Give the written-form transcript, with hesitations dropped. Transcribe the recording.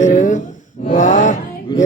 Waheguru.